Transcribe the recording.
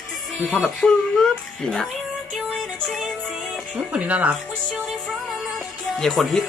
มีความแบบปึ๊บอย่างเงี้ย คนนี้น่ารัก เยคนที่